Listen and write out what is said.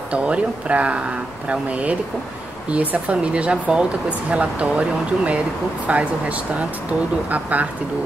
Relatório para o médico, e essa família já volta com esse relatório onde o médico faz o restante, toda a parte do